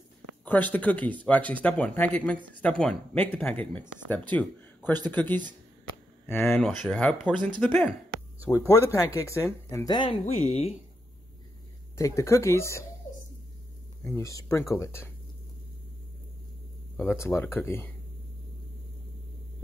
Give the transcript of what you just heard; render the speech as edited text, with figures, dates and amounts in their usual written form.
Crush the cookies. Well, actually, step one, pancake mix. Step one, make the pancake mix. Step two, crush the cookies. And I'll show you how it pours into the pan. So we pour the pancakes in, and then we take the cookies and you sprinkle it. Well, that's a lot of cookie.